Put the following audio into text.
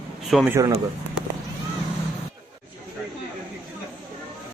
Someshwar Nagar.